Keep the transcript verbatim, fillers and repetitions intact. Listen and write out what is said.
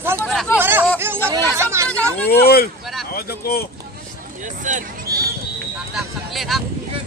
बोल, आवाज नको.